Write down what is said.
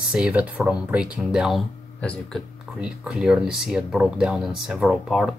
Save it from breaking down. As you could clearly see, it broke down in several parts.